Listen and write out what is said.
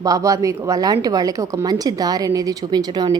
బాబా మీకు అలాంటి వాళ్ళకి ఒక మంచి దారి అనేది చూపించడం అనేది.